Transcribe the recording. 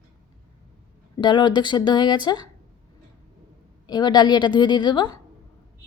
ডাল অর্ধেক সেদ্ধ হয়ে গেছে। এবার ডালিয়াটা ধুয়ে দিয়ে দেবো।